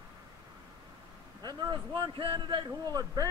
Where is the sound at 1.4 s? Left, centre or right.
Right.